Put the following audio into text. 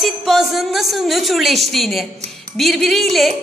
Asit bazın nasıl nötrleştiğini, birbiriyle